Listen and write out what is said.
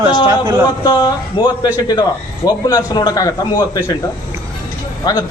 30 patient ಇದಾವ. ಒಬ್ಬ nurse ನೋಡೋಕ್ಕಾಗತ್ತಾ? 30 patient ಆಗುತ್ತಾ?